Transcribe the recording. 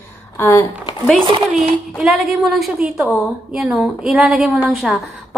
Basically, ilalagay mo lang siya dito, oh. Yan, oh. Ilalagay mo lang siya.